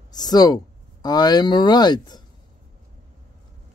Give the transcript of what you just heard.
So, I'm right.